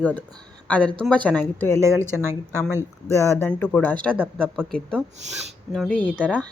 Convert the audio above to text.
ಆದರೆ ತುಂಬ ಚೆನ್ನಾಗಿತ್ತು, ಎಲೆಗಳು ಚೆನ್ನಾಗಿತ್ತು. ಆಮೇಲೆ ದಂಟು ಕೂಡ ಅಷ್ಟೇ ದಪ್ಪ ದಪ್ಪಕ್ಕಿತ್ತು ನೋಡಿ ಈ ಥರ.